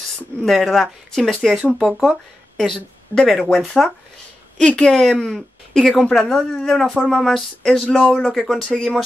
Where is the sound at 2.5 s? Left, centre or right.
Centre.